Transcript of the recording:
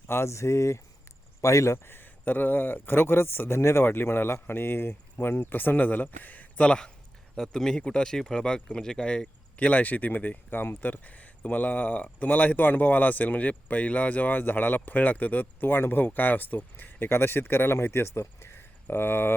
आज हे पाहिलं तर खरोखरच धन्यता वाटली मनाला आणि मन प्रसन्न झालं. चला, तुम्हीही कुठं अशी फळबाग म्हणजे काय केला आहे शेतीमध्ये काम, तर तुम्हालाही तो अनुभव आला असेल. म्हणजे पहिला जेव्हा झाडाला फळ लागतं तर तो अनुभव काय असतो एखादा शेतकऱ्याला माहिती असतं.